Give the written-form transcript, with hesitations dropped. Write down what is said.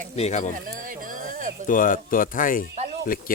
นี่ครับผม ตัวไทยเลข